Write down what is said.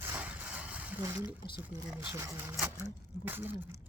Pero dili pa siguro ni siya gulang. Eh, ambot lang.